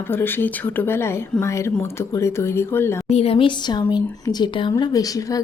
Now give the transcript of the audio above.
আবারও সেই ছোটবেলায় মায়ের মতো করে তৈরি করলাম নিরামিষ চাউমিন, যেটা আমরা বেশিরভাগ।